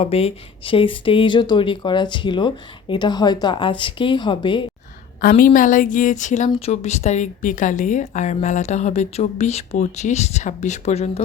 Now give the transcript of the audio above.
হবে, সেই স্টেজও তৈরি করা ছিল। এটা হয়তো আজকেই হবে। আমি মেলায় গিয়েছিলাম 24 তারিখ বিকালে, আর মেলাটা হবে 24, 25, 26 পর্যন্ত।